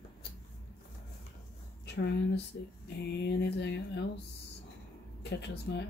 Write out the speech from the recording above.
Trying to see anything else catches my